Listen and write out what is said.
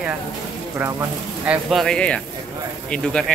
Ya, Brahman Eva kayaknya ya. Indukan.